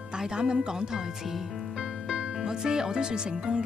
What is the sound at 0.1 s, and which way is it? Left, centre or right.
Speech, right.